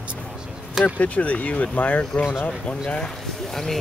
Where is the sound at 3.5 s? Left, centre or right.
Centre.